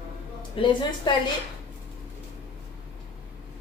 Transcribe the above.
Les installer.